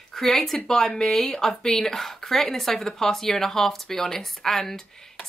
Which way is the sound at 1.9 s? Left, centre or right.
Centre.